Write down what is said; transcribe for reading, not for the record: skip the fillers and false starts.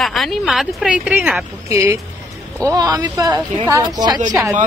Animado pra ir treinar, porque o homem pra ficar chateado.